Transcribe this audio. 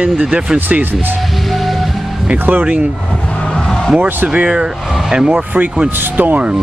In the different seasons, including more severe and more frequent storms.